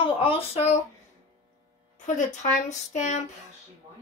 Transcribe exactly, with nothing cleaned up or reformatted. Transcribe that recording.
I'll also put a timestamp.